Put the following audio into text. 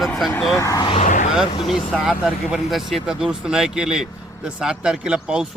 सांगतो, जर तुम्ही 6 तारखेपर्यंत शेत दुरुस्त नाही केले तर 7 तारखेला पाऊस.